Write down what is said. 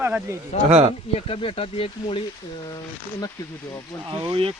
भागातली आहे ती. हा. एका बेटात एक मुळी नक्कीच होती बाबा. अहो, एक.